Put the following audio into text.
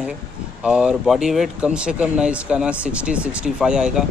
है। और body weight कम से कम ना इसका ना 60-65 आएगा।